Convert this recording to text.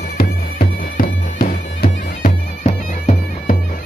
(no speech)